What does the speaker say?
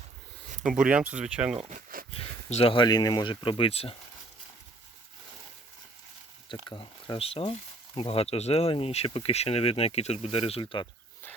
Ну, бур'ян тут, звичайно, взагалі не може пробитися. Така краса, багато зелені, ще поки що не видно, який тут буде результат.